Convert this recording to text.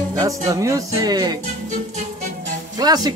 That's the music. Classic.